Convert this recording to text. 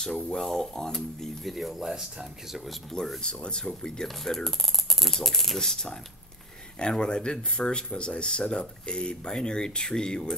So well on the video last time because it was blurred, so let's hope we get better results this time. And what I did first was I set up a binary tree with